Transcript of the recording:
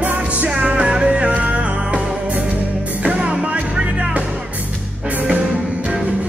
Watch out, come on, Mike, bring it down for me.